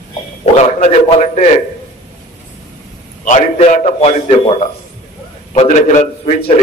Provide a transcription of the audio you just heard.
ఒక రకంగా చెప్పాలంటే ఆడిందే ఆట పాడిందే పాట, ప్రజలకి ఇలాంటి స్వేచ్ఛ.